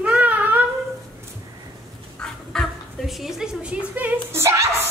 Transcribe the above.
Mom! There she is, little, she's this.